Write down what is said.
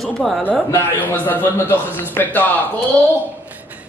Ophalen. Nou jongens, dat wordt me toch eens een spektakel.